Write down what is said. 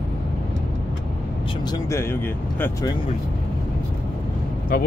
첨성대 여기 조형물.